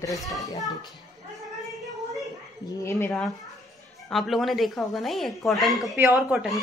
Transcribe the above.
Dress डाली, आप देखिए ये मेरा, आप लोगों ने देखा होगा ना, ये कॉटन का, प्योर कॉटन।